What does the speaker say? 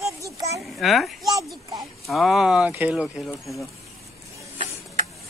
हैं? हाँ खेलो खेलो खेलो।